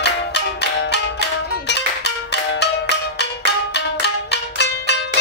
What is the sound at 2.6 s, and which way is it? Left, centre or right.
Music, left.